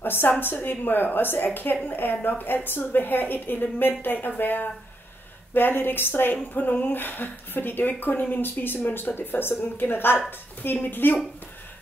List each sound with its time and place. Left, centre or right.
0.0 s a woman's voice: left
6.3 s a woman's voice: left